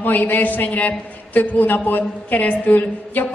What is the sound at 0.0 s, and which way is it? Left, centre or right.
A man's voice, left.